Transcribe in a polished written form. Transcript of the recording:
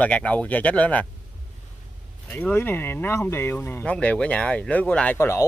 Là gạt đầu giờ chết lên nè. Tại lưới này nè nó không đều nè. Nó không đều cả nhà ơi, lưới của Lai có lỗ.